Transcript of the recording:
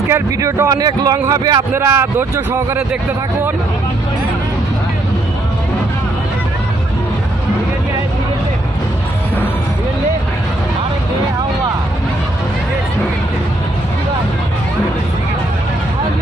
আজকের ভিডিওটা অনেক লং হবে, আপনারা ধৈর্য সহকারে দেখতে থাকুন।